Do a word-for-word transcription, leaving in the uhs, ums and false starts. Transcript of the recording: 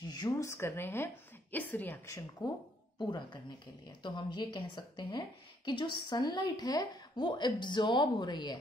Use कर रहे हैं इस रिएक्शन को पूरा करने के लिए। तो हम ये कह सकते हैं कि जो सनलाइट है वो एब्जॉर्ब हो रही है।